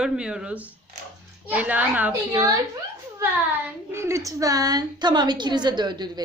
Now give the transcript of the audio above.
Görmüyoruz. Ela ne yapıyor? Ya lütfen. Lütfen. Tamam, ikinize de ödül.